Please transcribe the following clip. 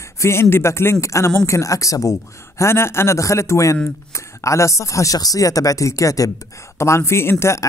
في عندي backlink أنا ممكن اكسبه. هنا أنا دخلت وين؟ على الصفحة الشخصية تبعت الكاتب. طبعا في انت.